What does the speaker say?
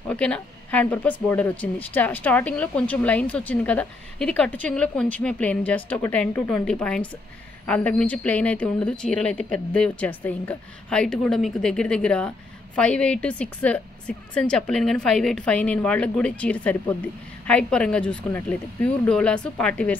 ఓకేనా? Hand purpose border వచ్చింది. స్టార్టింగ్లో కొంచెం లైన్స్ వచ్చింది కదా, ఇది కట్టు చెంగులో కొంచెమే ప్లెయిన్, జస్ట్ ఒక 10 to 20 points, అంతకుమించి ప్లెయిన్ అయితే ఉండదు. చీరలు అయితే పెద్దవి వచ్చేస్తాయి. ఇంకా హైట్ కూడా మీకు దగ్గర దగ్గర 5'8" 6 6 అని చెప్పలేను కానీ 5'8" 5'9" వాళ్ళకి కూడా ఈ చీర సరిపోద్ది హైట్ పరంగా చూసుకున్నట్లయితే. Pure డోలాసు, party wear.